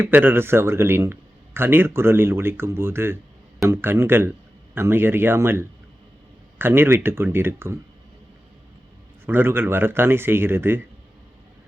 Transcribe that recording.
பேரரசு அவர்களின் கண்ணீர் குரலில் ஒலிக்கும்போது நம் கண்கள் நம்மை அறியாமல் கண்ணீர் விட்டு கொண்டிருக்கும். உணர்வுகள் வரத்தானே செய்கிறது.